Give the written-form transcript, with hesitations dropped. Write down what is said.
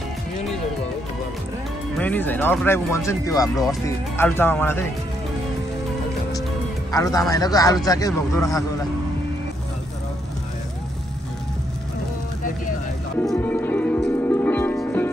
Mayonnaise होइन, अर्को टाइपको भन्छ नि त्यो हाम्रो अस्ति आलु तामा बनाएको थियो नि। आलु तामा होइन, आलु चाकै भक्तुर खाएको होला।